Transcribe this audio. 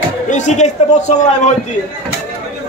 ऋषिकेश तो बहुत समय होती।